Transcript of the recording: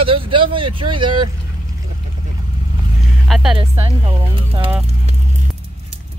There's definitely a tree there. I thought his son told him, so.